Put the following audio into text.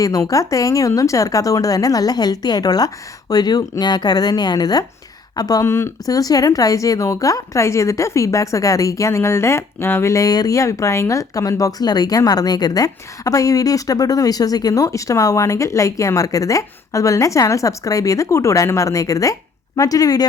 നോക്കുക. തേങ്ങയൊന്നും ചേർക്കാത്തത് കൊണ്ട് തന്നെ നല്ല ഹെൽത്തി ആയിട്ടുള്ള ഒരു കറി തന്നെയാണിത്. അപ്പം തീർച്ചയായിട്ടും ട്രൈ ചെയ്ത് നോക്കുക. ട്രൈ ചെയ്തിട്ട് ഫീഡ്ബാക്സ് ഒക്കെ അറിയിക്കുക. നിങ്ങളുടെ വിലയേറിയ അഭിപ്രായങ്ങൾ കമൻറ്റ് ബോക്സിൽ അറിയിക്കാൻ മറന്നേക്കരുത്. അപ്പോൾ ഈ വീഡിയോ ഇഷ്ടപ്പെട്ടു എന്ന് വിശ്വസിക്കുന്നു. ഇഷ്ടമാവുകയാണെങ്കിൽ ലൈക്ക് ചെയ്യാൻ മറക്കരുത്. അതുപോലെ തന്നെ ചാനൽ സബ്സ്ക്രൈബ് ചെയ്ത് കൂട്ടുകൂടാനും മറന്നേക്കരുത്. മറ്റൊരു വീഡിയോ.